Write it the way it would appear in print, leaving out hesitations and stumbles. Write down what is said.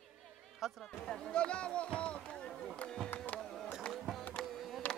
Hazrat.